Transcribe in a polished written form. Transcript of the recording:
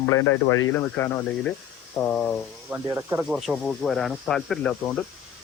Complaint ആയിട്ട് വഴിയിൽ നിൽക്കാനോ അല്ലെങ്കിൽ വണ്ടി ഇടയ്ക്കിടയ്ക്ക് വർക്ക്ഷോപ്പിലേക്ക് വരാനോ താല്പര്യമില്ലാത്തതുകൊണ്ട്.